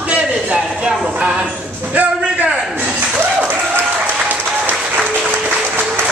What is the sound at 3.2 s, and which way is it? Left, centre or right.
Applause, right.